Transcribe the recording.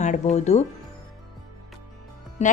ಮಾಡ್ಬೋದು.